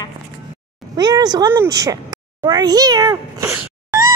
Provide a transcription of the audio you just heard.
Where's Lemon Chick? Right here.